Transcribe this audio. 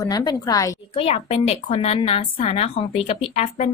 คนนั้นเป็นใคร ก็อยากเป็นเด็กคนนั้นนะ สถานะของตีกับพี่แอฟเป็น